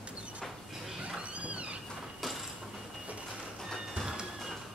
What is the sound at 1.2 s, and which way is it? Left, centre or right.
Cat, right.